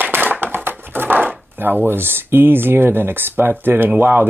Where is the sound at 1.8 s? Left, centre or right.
Right.